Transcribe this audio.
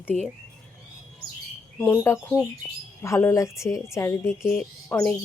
দিয়ে। মনটা খুব ভালো লাগছে, চারিদিকে অনেক।